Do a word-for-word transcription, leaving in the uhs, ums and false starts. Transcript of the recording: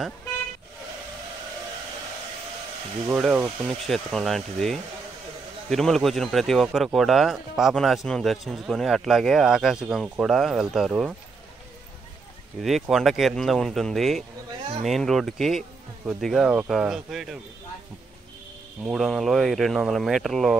ఇది కూడా ఒక పుణ్యక్షేత్రం లాంటిది. తిరుమలకు వచ్చిన ప్రతి ఒక్కరు కూడా పాపనాశనం దర్శించుకొని అట్లాగే ఆకాశగంగ కూడా వెళ్తారు. ఇది కొండ కింద ఉంటుంది. మెయిన్ రోడ్డుకి కొద్దిగా ఒక మూడు వందలు రెండు వందల మీటర్లు.